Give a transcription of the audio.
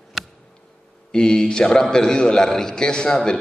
Y se habrán perdido la riqueza del